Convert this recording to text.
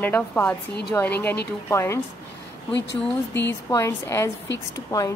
Of path C joining any 2 points. We choose these points as fixed points.